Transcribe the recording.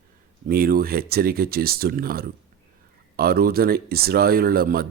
మీరు హెచ్చరిక చేస్తున్నారు. ఆ రోజున ఇశ్రాయేలుల మధ్య.